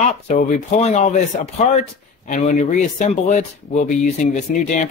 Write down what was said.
So we'll be pulling all this apart, and when we reassemble it, we'll be using this new damper.